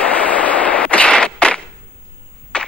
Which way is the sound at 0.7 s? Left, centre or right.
Left.